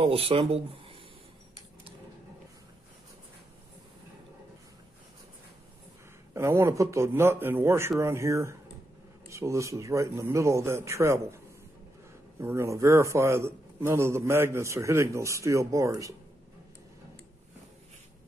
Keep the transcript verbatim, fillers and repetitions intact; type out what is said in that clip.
All assembled. And I want to put the nut and washer on here, so this is right in the middle of that travel. And we're going to verify that none of the magnets are hitting those steel bars.